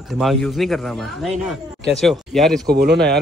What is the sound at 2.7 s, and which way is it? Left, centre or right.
Speech, right.